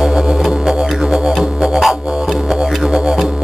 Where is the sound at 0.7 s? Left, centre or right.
Centre.